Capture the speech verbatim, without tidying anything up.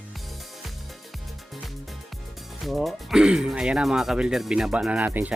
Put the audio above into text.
So, ayan na mga kabilder, binaba na natin siya.